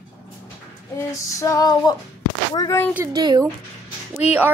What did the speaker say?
Is so what we're going to do, we are